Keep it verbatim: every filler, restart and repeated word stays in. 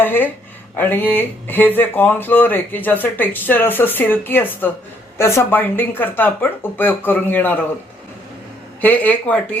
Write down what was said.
आहे आणि हे जे कॉर्नफ्लोअर आहे की ज्याचं टेक्स्चर असं सिल्की असतं, त्याचा बाइंडिंग करता आपण उपयोग करून घेणार आहोत. हे एक वाटी.